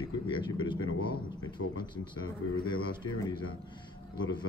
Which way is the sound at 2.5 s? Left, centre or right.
Centre.